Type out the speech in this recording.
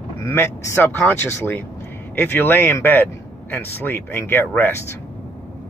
Subconsciously, if you lay in bed and sleep and get rest.